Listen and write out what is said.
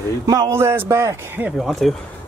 My old ass back. Yeah, if you want to.